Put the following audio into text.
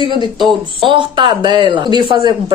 De todos. Mortadela. Podia fazer com